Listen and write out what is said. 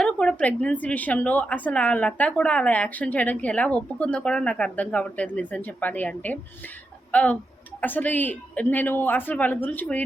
కూడా ప్రెగ్నెన్సీ విషయంలో అసలు ఆ లత కూడా అలా యాక్షన్ చేయడానికి ఎలా ఒప్పుకుందో కూడా నాకు అర్థం కావట్లేదు నిజం చెప్పాలి అంటే. అసలు నేను అసలు వాళ్ళ గురించి.